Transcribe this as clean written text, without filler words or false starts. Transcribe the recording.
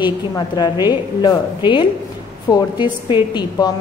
ए की मात्रा रे, ल, rail. Fourth is पेटी, प।